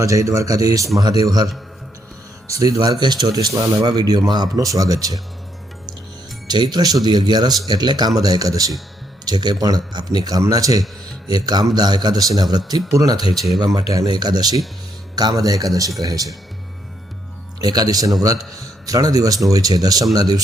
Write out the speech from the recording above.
જય દ્વારકાધીશ, મહાદેવ હર. શ્રી દ્વારકેશ જ્યોતિષના નવા વિડીયોમાં આપનું સ્વાગત છે. ચૈત્ર સુધી અગિયારસ એટલે કામદા એકાદશી. જે કંઈ પણ આપની કામના છે એ કામદા એકાદશીના વ્રતથી પૂર્ણ થઈ છે, એવા માટે આને એકાદશી કામદા એકાદશી કહે છે. એકાદશીનું વ્રત 3 દિવસનું હોય છે. દસમના દિવસે.